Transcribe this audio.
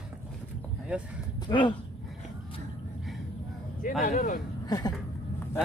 Ayos. Sino ron?